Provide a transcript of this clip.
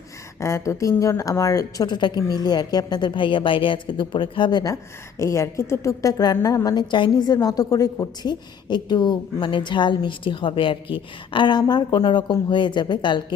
তো তিনজন আমার ছোটোটাকে মিলে আর কি। আপনাদের ভাইয়া বাইরে আজকে দুপুরে খাবে না, এই আর কি। তো টুকটাক রান্না মানে চাইনিজের মতো করে করছি, একটু মানে ঝাল মিষ্টি হবে আর কি। আর আমার কোনো রকম হয়ে যাবে কালকে।